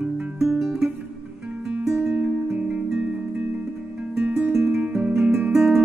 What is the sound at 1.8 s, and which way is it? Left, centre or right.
Music, centre.